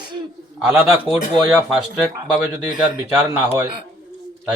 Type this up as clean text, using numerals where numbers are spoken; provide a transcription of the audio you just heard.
আলাদা কোর্ট বয়া fast track ভাবে যদি এটার বিচার না হয়।